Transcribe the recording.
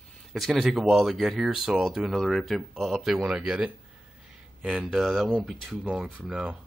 It's going to take a while to get here, so I'll do another update when I get it. And that won't be too long from now.